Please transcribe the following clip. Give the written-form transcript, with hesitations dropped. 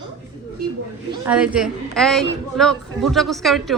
আর এই যে এই লোক বুটটা কুসকাও একটু।